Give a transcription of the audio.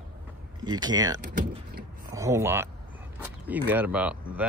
You can't a whole lot. You've got about that.